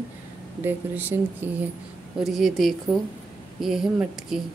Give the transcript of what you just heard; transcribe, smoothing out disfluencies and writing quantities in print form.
Decoration की है। और ये देखो, ये है मटकी।